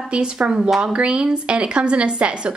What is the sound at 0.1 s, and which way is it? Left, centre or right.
A woman's voice, right.